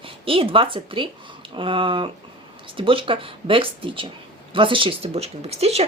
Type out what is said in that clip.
І 23 стібочка бекстіча. 26 стібочків бекстіча.